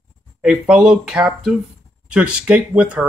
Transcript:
a fellow captive, to escape with her.